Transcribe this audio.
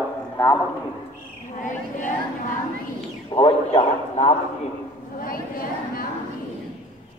नाम किम्? भवत्याः नाम किम्?